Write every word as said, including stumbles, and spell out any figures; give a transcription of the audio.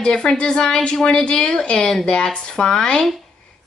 Different designs you want to do, and that's fine.